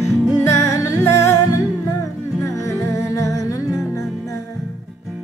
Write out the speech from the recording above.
Na na na na na na na na na na.